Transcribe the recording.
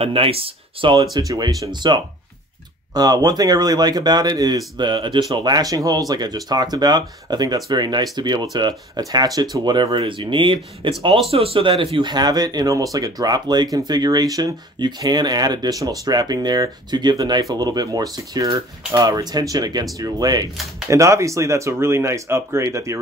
A nice solid situation. So one thing I really like about it is the additional lashing holes, like I just talked about. I think that's very nice to be able to attach it to whatever it is you need. It's also so that if you have it in almost like a drop leg configuration, you can add additional strapping there to give the knife a little bit more secure retention against your leg. And obviously that's a really nice upgrade that the